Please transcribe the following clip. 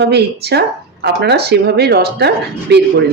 ইচ্ছা আপনারা সেভাবে রসটা বের করে।